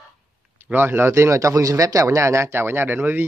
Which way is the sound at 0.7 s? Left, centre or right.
Right.